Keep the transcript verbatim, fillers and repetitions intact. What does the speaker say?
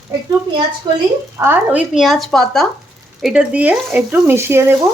একটু পেঁয়াজ কলি আর ওই পেঁয়াজ পাতা এটা দিয়ে একটু মিশিয়ে নেব।